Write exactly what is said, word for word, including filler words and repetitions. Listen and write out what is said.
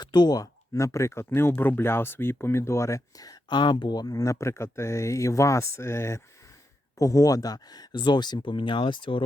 Хто, наприклад, не обробляв свої помідори, або, наприклад, і вас погода зовсім помінялась цього року.